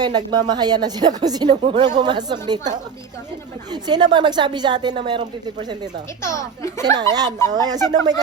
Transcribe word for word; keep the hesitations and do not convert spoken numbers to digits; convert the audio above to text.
Nagmamahaya na sila kung sino munang pumasok dito. Sino bang nagsabi sa atin na mayroong fifty percent dito? Ito. Sino? Yan. O, ayan. Sino may